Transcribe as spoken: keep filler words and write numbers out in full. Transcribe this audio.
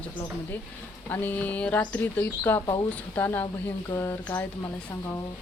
माझ्या ब्लॉगमध्ये. आणि रात्री तर इतका पाऊस होता ना भयंकर, काय तुम्हाला सांगावं.